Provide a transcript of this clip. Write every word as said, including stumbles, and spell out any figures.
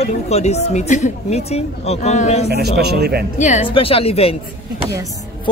What do we call this meeting? Meeting or congress? And a special event. Yeah. Special event. Yes.